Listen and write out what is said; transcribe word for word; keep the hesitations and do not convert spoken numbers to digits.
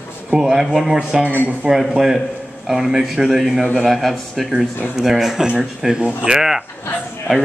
Cool, I have one more song, and before I play it, I want to make sure that you know that I have stickers over there at the merch table. Yeah. I